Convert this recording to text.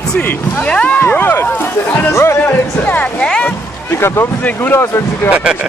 Sie. Ja. Gut. Gut. Ja, gell? Die Kartoffeln sehen gut aus, wenn sie die.